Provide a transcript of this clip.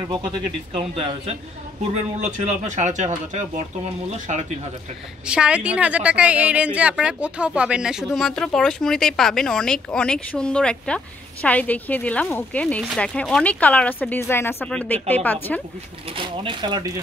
পক্ষ থেকে ডিসকাউন্ট দেওয়া হয়েছে। পূর্বের মূল্য ছিল আপনার 4500 টাকা, বর্তমান মূল্য 3500 টাকা। 3500 টাকায় এই রেঞ্জে আপনারা কোথাও পাবেন না, শুধুমাত্র পরশমণিতেই পাবেন। অনেক অনেক সুন্দর একটা শাড়ি দেখিয়ে দিলাম। ওকে, নেক্সট দেখাই। অনেক কালার আছে, ডিজাইন আছে, আপনারা দেখতেই পাচ্ছেন। খুবই সুন্দর অনেক কালার ডিজাইন।